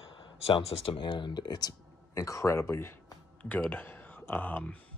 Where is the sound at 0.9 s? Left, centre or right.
Left.